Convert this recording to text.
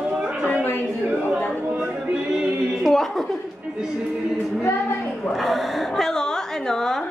To remind you of that. Wow! Hello, ano?